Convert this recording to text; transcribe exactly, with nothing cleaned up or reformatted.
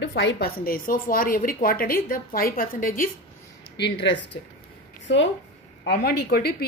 Five percentage. So for every quarterly the five percentage is interest. So amount equal to P.